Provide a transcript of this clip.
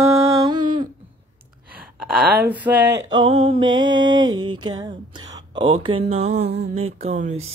Alpha et Oméga, aucun nom n'est comme le.